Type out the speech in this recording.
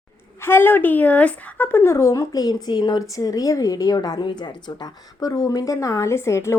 Hello dears, അപ്പോൾ ഇന്ന് room clean ചെയ്യുന്ന ഒരു ചെറിയ വീഡിയോ ഇടാമെന്ന് വിചാരിച്ചു കേട്ടോ. അപ്പോൾ റൂമിന്റെ നാല് സൈഡിൽ.